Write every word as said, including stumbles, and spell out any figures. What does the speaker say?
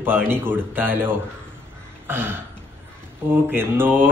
പണി കൊടുത്താലോ? ഓക്ക് എന്നോ.